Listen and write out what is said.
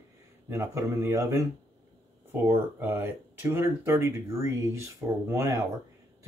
Then I put them in the oven for 230 degrees for 1 hour.